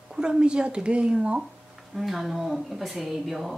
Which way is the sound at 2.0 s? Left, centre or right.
Centre.